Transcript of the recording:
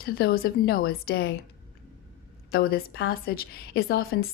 to those of Noah's day. Though this passage is often